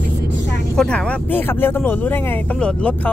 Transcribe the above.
คนถามว่าพี่ขับเร็วตำรวจรู้ได้ไงตำรวจรถเขา